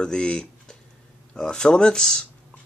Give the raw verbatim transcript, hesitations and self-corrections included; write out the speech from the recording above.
The uh, filaments.